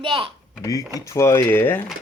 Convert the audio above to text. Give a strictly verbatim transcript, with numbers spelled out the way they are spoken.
Büyük itfaiye.